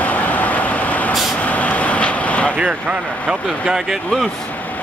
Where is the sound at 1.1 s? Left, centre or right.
Centre.